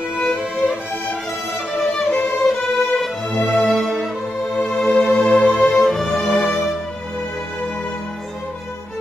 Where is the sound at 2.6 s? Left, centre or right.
Centre.